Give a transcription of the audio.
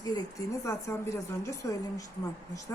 Gerektiğini zaten biraz önce söylemiştim arkadaşlar.